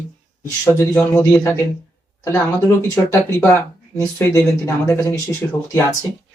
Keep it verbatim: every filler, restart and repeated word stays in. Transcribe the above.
ঈশ্বর যদি জন্ম দিয়ে থাকেন তাহলে আমাদেরও কিছু একটা কৃপা নিশ্চয়ই দেবেন তিনি, আমাদের কাছে নিশ্চয়ই সে শক্তি আছে।